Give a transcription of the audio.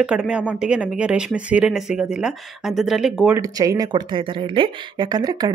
ಕಡಿಮೆ ಅಮೌಂಟಿಗೆ ನಮಗೆ ರೇಷ್ಮೆ ಸೀರೆನೇ ಸಿಗೋದಿಲ್ಲ, ಅಂಥದ್ರಲ್ಲಿ ಗೋಲ್ಡ್ ಚೈನೇ ಕೊಡ್ತಾ ಇದ್ದಾರೆ ಇಲ್ಲಿ. ಯಾಕಂದರೆ.